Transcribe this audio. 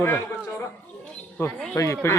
పైకి పైకి.